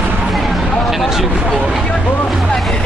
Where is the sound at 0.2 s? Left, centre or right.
Centre.